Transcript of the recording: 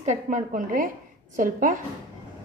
Cut ಮಾಡಿಕೊಂಡ್ರೆ ಸ್ವಲ್ಪ.